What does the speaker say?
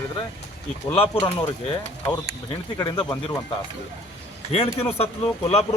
ಹೇಳಿದ್ರೆ, ಈ ಕೊಲ್ಲಾಪುರ ಅನ್ನೋರಿಗೆ ಅವ್ರ ಹೆಂಡತಿ ಕಡೆಯಿಂದ ಬಂದಿರುವಂಥ ಆಸ್ತಿ. ಹೆಂಡ್ತಿನೂ ಸತ್ಲು, ಕೊಲ್ಲಾಪುರ.